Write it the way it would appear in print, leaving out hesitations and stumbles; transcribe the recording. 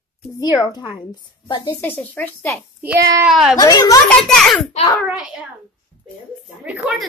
0 times. But this is his first day. Yeah. Let me look at them! All right. Record.